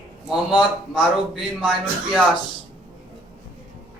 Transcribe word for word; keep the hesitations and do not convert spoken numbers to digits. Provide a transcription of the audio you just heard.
Mohammad মারুফ বিন Mainul পিয়াস।